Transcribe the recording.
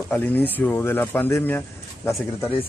Al inicio de la pandemia, la Secretaría de